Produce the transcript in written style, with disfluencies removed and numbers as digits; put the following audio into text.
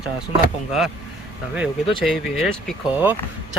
자, 수납 공간. 그 다음에 여기도 JBL 스피커. 자,